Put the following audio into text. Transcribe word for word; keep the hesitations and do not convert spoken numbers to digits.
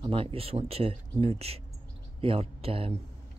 I might just want to nudge the odd um,